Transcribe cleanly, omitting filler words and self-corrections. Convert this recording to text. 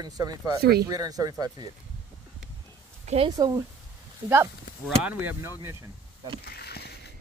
375 feet. Okay, so we got. We're on. We have no ignition.